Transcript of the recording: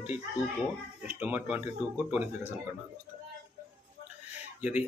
22 को, स्टोमक 22 को टोनिफिकेशन करना है दोस्तों। यदि